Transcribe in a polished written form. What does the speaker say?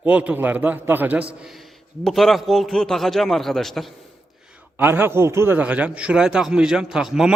Koltukları da takacağız. Bu taraf koltuğu takacağım arkadaşlar. Arka koltuğu da takacağım. Şurayı takmayacağım. Takmama.